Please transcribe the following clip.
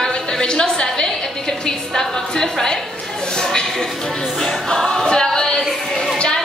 With the original seven, if they could please step up to the front. So that was John.